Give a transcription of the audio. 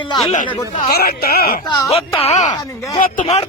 ಇಲ್ಲ. ನಿಂಗೆ ಗೊತ್ತಾ? ಕರೆಕ್ಟ್. ಗೊತ್ತಾ? ಗೊತ್ತಾ? ಗೊತ್ತಾ ನಿಂಗೆ? ಗೊತ್ತು. ಮಾಡ್ತಾ.